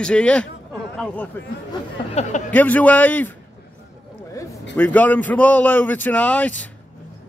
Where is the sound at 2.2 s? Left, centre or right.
Left.